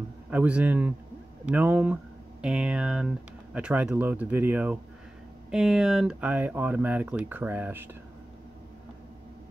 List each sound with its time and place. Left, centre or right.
0.3 s speech: centre